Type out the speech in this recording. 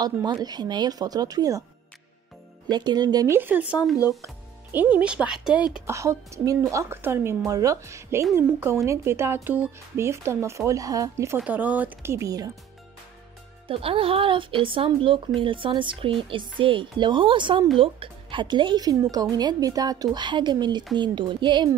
اضمن الحماية لفترة طويلة. لكن الجميل في ال sunblock اني مش بحتاج أحط منه أكتر من مرة، لأن المكونات بتاعته بيفضل مفعولها لفترات كبيرة. طب أنا هعرف ال sunblock من ال sunscreen إزاي؟ لو هو sunblock هتلاقي في المكونات بتاعته حاجة من الاتنين دول، يا اما.